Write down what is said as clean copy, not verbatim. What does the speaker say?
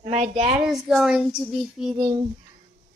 My dad is going to be feeding.